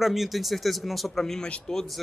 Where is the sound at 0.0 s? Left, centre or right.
Centre.